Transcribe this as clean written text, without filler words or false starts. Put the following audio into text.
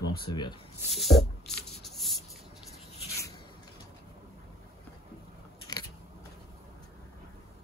Вам совет.